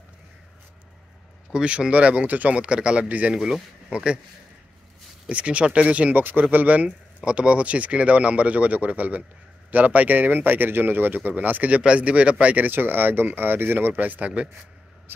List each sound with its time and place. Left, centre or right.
1.5 s speech: centre
5.3 s speech: right
6.1 s a man's voice: right
7.2 s a man's voice: right
12.6 s a man's voice: right
15.1 s speech: right